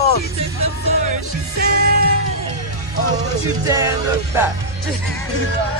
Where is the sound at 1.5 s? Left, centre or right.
Right.